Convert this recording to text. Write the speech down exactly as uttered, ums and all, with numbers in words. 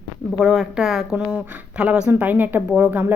বড় একটা কোনো থালা বাসন পাইনি, একটা বড় গামলা।